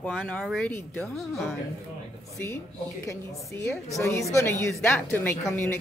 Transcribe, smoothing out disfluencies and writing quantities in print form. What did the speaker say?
One already done. See? Can you see it? So he's going to use that to make communication.